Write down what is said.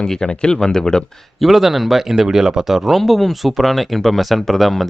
வங்கி கணக்கில் வந்துவிடும். இவ்வளவுதான் நண்பா இந்த வீடியோவில் பார்த்தா ரொம்பவும் சூப்பரான இன்ஃபர்மேஷன். பிரதம.